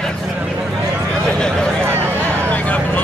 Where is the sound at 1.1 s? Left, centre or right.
Centre.